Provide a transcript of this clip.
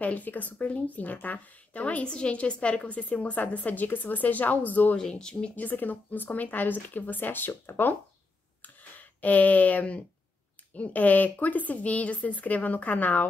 Pele fica super limpinha, tá? Então é isso, gente. Eu espero que vocês tenham gostado dessa dica. Se você já usou, gente, me diz aqui nos comentários o que que você achou, tá bom? Curta esse vídeo, se inscreva no canal.